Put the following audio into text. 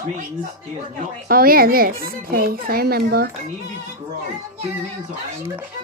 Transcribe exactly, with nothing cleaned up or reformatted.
Means he has not. Oh yeah, this place, I remember. I need you to grow. So in the meantime,